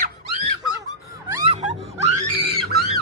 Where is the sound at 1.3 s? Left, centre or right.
Centre.